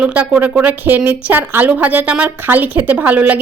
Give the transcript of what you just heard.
আলুটা করে করে খেয়ে নিচ্ছে। আর আলু ভাজাটা আমার খালি খেতে ভালো লাগে।